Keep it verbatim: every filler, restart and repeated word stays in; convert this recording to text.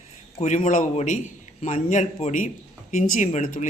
കുരുമുളക് പൊടി, മഞ്ഞൾപ്പൊടി, ഇഞ്ചിയും വെളുത്തുള്ളി.